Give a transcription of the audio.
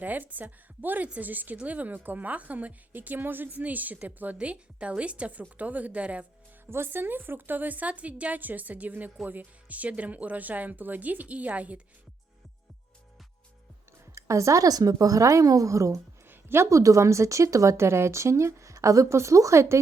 Деревця, бореться зі шкідливими комахами, які можуть знищити плоди та листя фруктових дерев. Восени фруктовий сад віддячує садівникові щедрим урожаєм плодів і ягід. А зараз ми пограємо в гру. Я буду вам зачитувати речення, а ви послухайте.